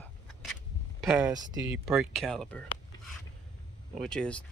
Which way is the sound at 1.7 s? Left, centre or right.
Centre.